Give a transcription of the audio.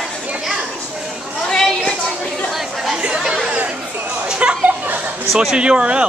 So what's your URL?